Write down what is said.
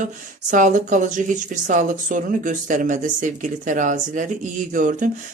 Sağlık kalıcı hiçbir sağlık sorunu göstermedi sevgili terazileri. İyi gördüm.